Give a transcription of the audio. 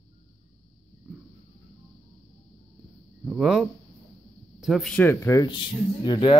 Well, tough shit, Pooch. Your dad.